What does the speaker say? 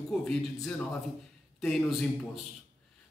O Covid-19 tem nos imposto.